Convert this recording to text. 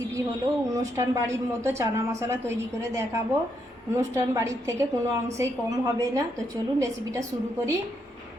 Recipe হলো অনুষ্ঠান বাড়ির মতো চানা মশলা তৈরি করে দেখাবো। অনুষ্ঠান বাড়ির থেকে কোনো অংশেই কম হবে না। তো চলুন রেসিপিটা শুরু করি।